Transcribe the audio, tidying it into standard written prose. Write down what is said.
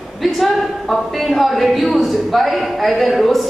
Which are obtained or reduced by either roasting.